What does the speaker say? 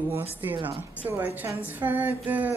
Won't stay long. So I transferred the